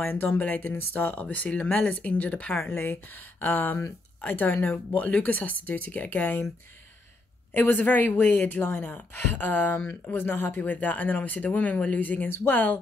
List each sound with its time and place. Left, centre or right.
0.0 s speech: left
1.2 s speech: left
2.7 s speech: left
5.0 s speech: left
7.5 s speech: left